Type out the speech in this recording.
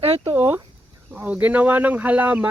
Eto oh, ginawa ng halaman.